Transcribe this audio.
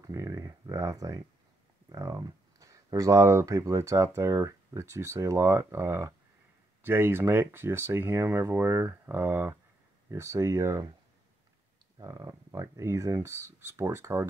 Community that I think. There's a lot of other people that's out there that you see a lot. Jay's Mix, you see him everywhere. You see like Ethan's Sports Card.